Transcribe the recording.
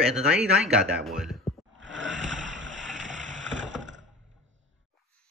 And the 99 got that one.